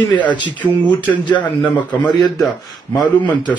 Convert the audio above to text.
Ne a cikin wutan jahannama, kamar yadda maluman.